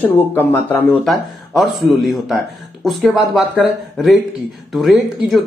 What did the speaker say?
वो कम मात्रा में होता है और स्लोली होता है। तो उसके बाद बात करें रेट की, तो रेट की जो